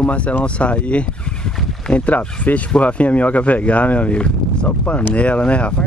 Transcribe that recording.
O Marcelão sair, entra peixe pro Rafinha Minhoca pegar, meu amigo. Só panela, né, Rafa?